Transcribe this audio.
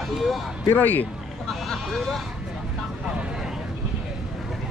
Piro iki?